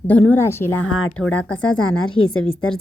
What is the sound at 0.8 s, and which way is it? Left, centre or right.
Speech, left.